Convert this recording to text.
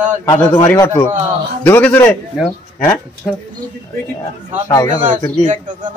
হাতে তোমারই পারতো দেবো কিছু রে? হ্যাঁ, সাহস আছে কি?